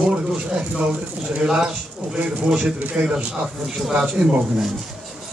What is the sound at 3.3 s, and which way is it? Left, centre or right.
Speech, centre.